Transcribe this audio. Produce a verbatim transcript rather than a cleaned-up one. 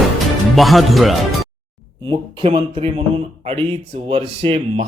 महाधुरळा. मुख्यमंत्री म्हणून अडीच वर्षे.